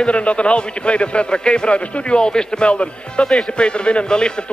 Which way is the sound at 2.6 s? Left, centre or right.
Left.